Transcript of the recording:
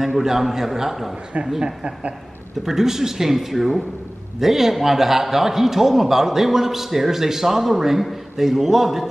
Then go down and have their hot dogs and eat. The producers came through. They wanted a hot dog. He told them about it. They went upstairs. They saw the ring. They loved it.